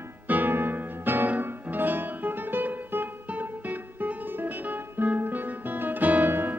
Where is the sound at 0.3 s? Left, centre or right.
Right.